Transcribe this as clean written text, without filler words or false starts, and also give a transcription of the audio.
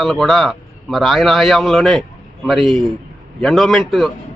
కూడా మరి ఆయన హయాంలోనే మరి ఎండోమెంట్.